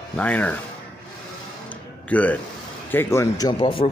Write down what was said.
Niner. Good. Okay, go ahead and jump off real